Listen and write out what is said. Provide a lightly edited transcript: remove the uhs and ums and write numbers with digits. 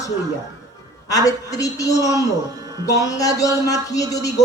হইয়া। আর তৃতীয় নম্বর, গঙ্গা জল মাখিয়ে যদি।